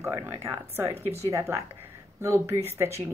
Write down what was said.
Go and work out. So it gives you that like little boost that you need.